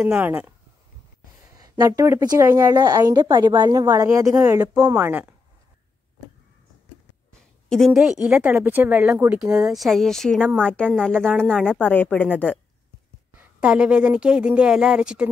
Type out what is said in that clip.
എന്നാണ്. നട്ടുപിടിപ്പിച്ച് കഴിഞ്ഞാൽ അതിൻ്റെ പരിപാലനം വളരെയധികം എളുപ്പവുമാണ്. ഇതിൻ്റെ ഇല തിളപ്പിച്ച് വെള്ളം കുടിക്കുന്നത് ശരീരക്ഷീണം മാറ്റാൻ നല്ലതാണെന്നാണ് പറയപ്പെടുന്നത്. തലവേദനയ്ക്ക് ഇതിൻ്റെ ഇല അരച്ചിട്ട്.